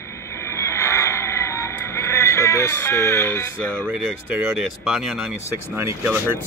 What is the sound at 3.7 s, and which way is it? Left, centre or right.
Speech, right.